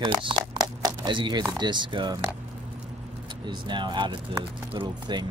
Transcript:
Because as you can hear, the disc is now out of the little thing.